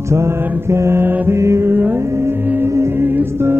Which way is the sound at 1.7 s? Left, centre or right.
Right.